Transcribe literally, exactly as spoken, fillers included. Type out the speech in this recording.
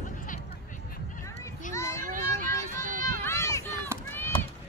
Do you know where her baseball practice is?